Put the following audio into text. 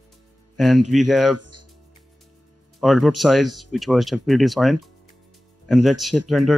And we have artboard size, which was just predefined. And let's hit render.